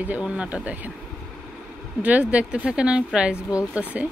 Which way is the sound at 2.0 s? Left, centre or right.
Right.